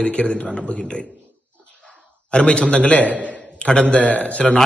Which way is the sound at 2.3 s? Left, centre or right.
Left.